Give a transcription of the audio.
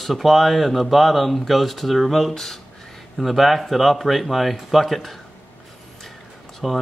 Supply, and the bottom goes to the remotes in the back that operate my bucket. So